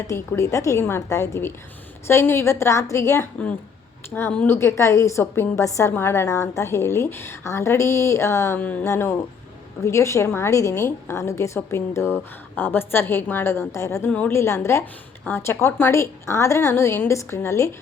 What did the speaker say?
Tea ಕುಡಿತಾ clean ಮಾಡ್ತಾ ಇದ್ದೀವಿ. ಸೊ ಇನ್ನು ಇವತ್ತು ರಾತ್ರಿಗೆ ನುಗ್ಗೆಕಾಯಿ ಸೊಪ್ಪಿನ ಬಸ್ಸಾರು ಮಾಡೋಣ ಅಂತ ಹೇಳಿ ಆಲ್ರೆಡಿ ನಾನು ವಿಡಿಯೋ ಶೇರ್ ಮಾಡಿದ್ದೀನಿ, ನುಗ್ಗೆ ಸೊಪ್ಪಿಂದು ಬಸ್ಸಾರು ಹೇಗೆ ಮಾಡೋದು ಅಂತ. ಯಾರಾದರೂ ನೋಡಲಿಲ್ಲ ಅಂದರೆ ಚೆಕ್ಔಟ್ ಮಾಡಿ. ಆದರೆ ನಾನು ಎಂಡ್ ಸ್ಕ್ರೀನಲ್ಲಿ.